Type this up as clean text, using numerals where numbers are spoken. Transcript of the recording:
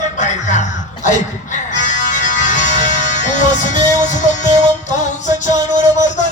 बाहेर का? ऐक. वसुदेव सुतं देवं कंस चाणूरमर्दनं.